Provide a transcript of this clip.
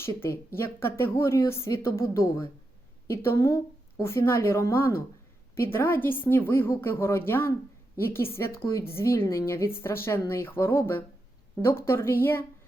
Як категорію світобудови. І тому у фіналі роману під радісні вигуки городян, які святкують звільнення від страшенної хвороби, доктор Ріє.